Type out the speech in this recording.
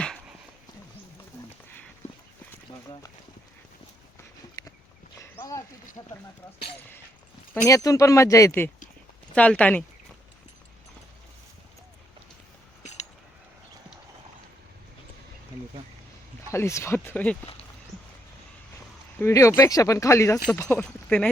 बघा किती खतरनाक रस्ता आहे. पण यातून पण मज्जा येते चालताना. खालीच पाहतोय. व्हिडिओपेक्षा पण खाली जास्त पाहावं लागते नाही.